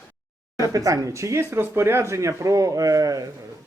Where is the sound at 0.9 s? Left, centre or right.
Right.